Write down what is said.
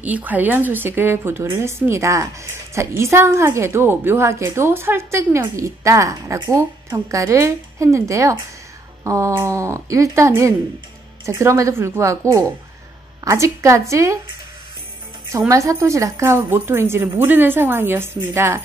이 관련 소식을 보도를 했습니다. 자, 이상하게도 묘하게도 설득력이 있다라고 평가를 했는데요. 일단은 자, 그럼에도 불구하고 아직까지 정말 사토시 나카모토인지는 모르는 상황이었습니다.